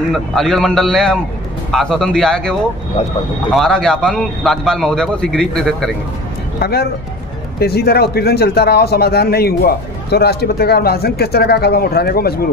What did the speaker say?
अलीगढ़ मंडल ने आश्वासन दिया है कि वो हमारा ज्ञापन राज्यपाल महोदय को शीघ्र ही प्रेषित करेंगे। अगर इसी तरह उत्पीड़न चलता रहा और समाधान नहीं हुआ तो राष्ट्रीय पत्रकार महासंघ किस तरह का कदम उठाने को मजबूर?